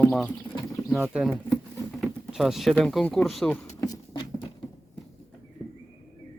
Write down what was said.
Ma na ten czas 7 konkursów.